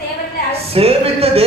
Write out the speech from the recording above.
சேவித்த.